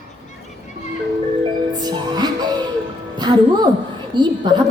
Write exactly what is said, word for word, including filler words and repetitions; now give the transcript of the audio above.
자, 바로 이 마법.